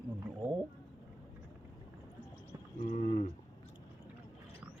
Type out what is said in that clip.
Oh.